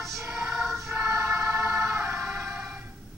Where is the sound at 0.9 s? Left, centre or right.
Right.